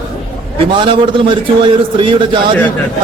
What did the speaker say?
വിമാനാപകടത്തിൽ മരിച്ചുപോയ ഒരു സ്ത്രീയുടെ ജാതി.